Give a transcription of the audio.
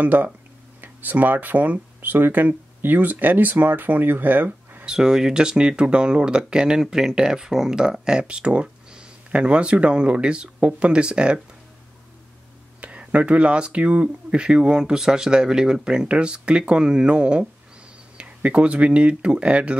The smartphone, so you can use any smartphone you have. So you just need to download the Canon Prynt app from the App Store, and once you download this, open this app. Now it will ask you if you want to search the available printers. Click on no, because we need to add